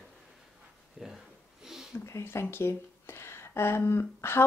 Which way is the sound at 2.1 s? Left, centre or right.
Left.